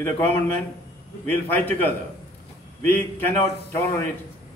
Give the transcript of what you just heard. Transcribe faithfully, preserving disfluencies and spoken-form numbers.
The common man, we'll fight together. We cannot tolerate.